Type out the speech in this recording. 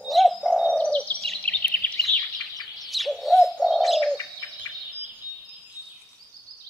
(no speech)